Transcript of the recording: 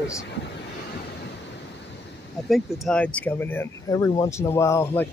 I think the tide's coming in. Every once in a while, like